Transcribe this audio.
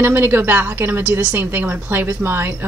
And I'm going to go back and I'm going to do the same thing. I'm going to play with my